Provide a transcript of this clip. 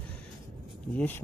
Есть.